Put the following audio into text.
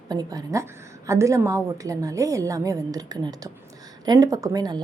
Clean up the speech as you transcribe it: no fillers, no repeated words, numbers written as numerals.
பண்ணி பாருங்கள். அதில் மாவு ஒட்டலைனாலே எல்லாமே வெந்திருக்குன்னு அர்த்தம். ரெண்டு பக்கமே நல்லா.